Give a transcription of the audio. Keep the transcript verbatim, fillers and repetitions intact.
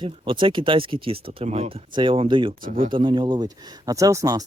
Оце китайське тісто, тримайте. Це я вам даю. Це будете на нього ловити. А це оснастка.